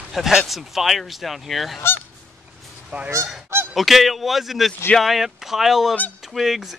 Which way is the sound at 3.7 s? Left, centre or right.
Centre.